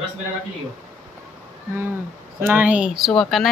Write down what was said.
रस मेरा रख लियो। नहीं, सुबह का।